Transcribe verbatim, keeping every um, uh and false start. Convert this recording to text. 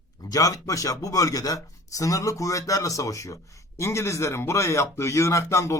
Cavit Paşa bu bölgede sınırlı kuvvetlerle savaşıyor. İngilizlerin buraya yaptığı yığınaktan dolayı